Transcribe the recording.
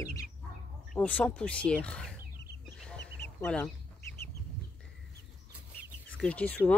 On s'empoussière. Voilà. Ce que je dis souvent,